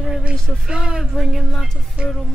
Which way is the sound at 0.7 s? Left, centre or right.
Centre.